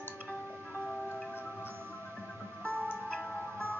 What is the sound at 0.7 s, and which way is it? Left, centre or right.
Tick-tock, centre.